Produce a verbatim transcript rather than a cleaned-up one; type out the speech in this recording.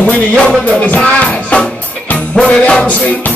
When he opened up his eyes, what did Adam see?